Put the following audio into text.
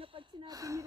Pag sinabi nila.